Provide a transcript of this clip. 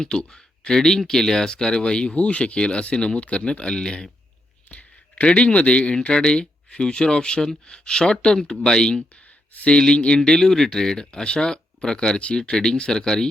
परंतु ट्रेडिंग केल्यास कार्यवाही होऊ शकेल असे नमूद करण्यात आलेले आहे. ट्रेडिंगमध्ये intraday, future option, short term buying, selling in delivery trade अशा प्रकारची ट्रेडिंग सरकारी.